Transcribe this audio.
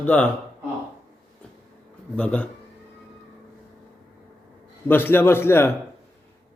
सुद्धा बघा, बसल्या बसल्या.